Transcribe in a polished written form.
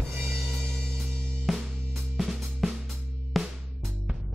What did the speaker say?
(no speech)